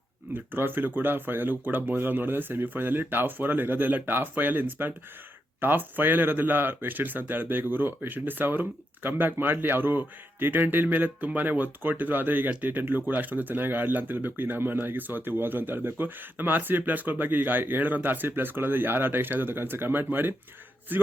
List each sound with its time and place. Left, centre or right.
0.3 s speech: right